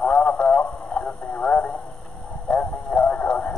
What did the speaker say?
Runabout, you should be ready. ND Hydro should